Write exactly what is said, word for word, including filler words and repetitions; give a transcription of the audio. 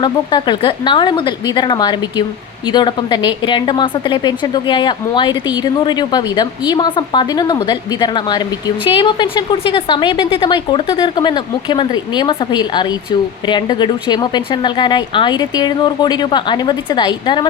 ഗുണഭോക്താക്കൾക്ക് നാളെ മുതൽ വിതരണം ആരംഭിക്കും. ഇതോടൊപ്പം തന്നെ രണ്ട് മാസത്തിലെ പെൻഷൻ തുകയായ മൂവായിരത്തി ഇരുന്നൂറ് രൂപ വീതം ഈ മാസം പതിനൊന്ന് മുതൽ വിതരണം ആരംഭിക്കും. ക്ഷേമ പെൻഷൻ കുടിശ്ശിക സമയബന്ധിതമായി കൊടുത്തു തീർക്കുമെന്നും മുഖ്യമന്ത്രി നിയമസഭയിൽ അറിയിച്ചു. രണ്ട് ഗഡു ക്ഷേമ പെൻഷൻ നൽകാനായി ആയിരത്തി എഴുന്നൂറ് കോടി രൂപ അനുവദിച്ചതായി ധനമന്ത്രി.